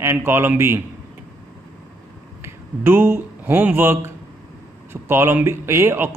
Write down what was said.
And column B. Do homework, so column A.